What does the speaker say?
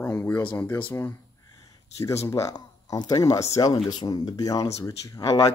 Chrome wheels on this one. Keep this one black. I'm thinking about selling this one, to be honest with you. I like